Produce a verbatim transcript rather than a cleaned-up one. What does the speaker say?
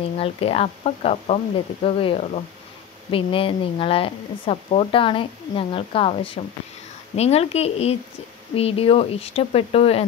നിങ്ങൾക്ക് അപ്പക്കപ്പം ലഭിക്കുകയുള്ളൂ. പിന്നെ നിങ്ങളെ സപ്പോർട്ടാണ് ഞങ്ങൾക്ക് ആവശ്യം. നിങ്ങൾക്ക് ഈ വീഡിയോ ഇഷ്ടപ്പെട്ടു.